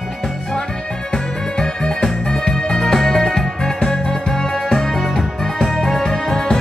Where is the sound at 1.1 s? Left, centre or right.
Centre.